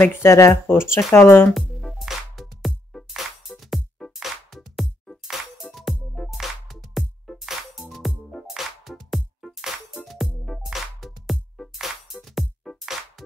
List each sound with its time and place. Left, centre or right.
0.0 s speech: left
2.0 s music: centre
5.6 s music: centre
6.3 s music: centre